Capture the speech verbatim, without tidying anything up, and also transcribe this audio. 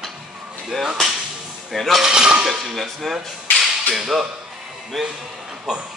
Down, stand up, catching that snatch, stand up, in, and punch.